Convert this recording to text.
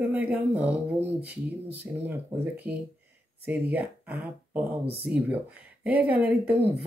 Legal não, não vou mentir, não seria uma coisa que seria aplausível. É, galera, então.